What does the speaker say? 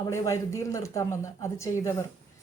അവളെ വരുതിയിൽ നിർത്താമെന്ന്. അത് ചെയ്തവർ.